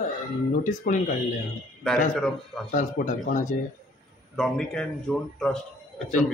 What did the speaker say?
Notice कोणी काडल्या? Director of ट्रान्सपोर्टाक कोणाचे? Dominic and Joan Trust.